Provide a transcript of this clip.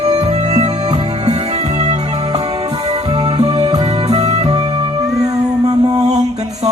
เรามามองกันส